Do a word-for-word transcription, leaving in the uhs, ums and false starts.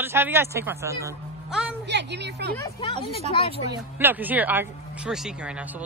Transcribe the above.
I'll just have you guys take my phone then. Um, Yeah, give me your phone. You guys count in I'll do the driveway. stopwatch for you. No, because here, I, cause we're seeking right now, so we'll.